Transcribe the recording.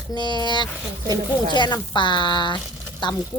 แน่ เป็นกุ้งแช่น้ำปลา ตำกุ้ง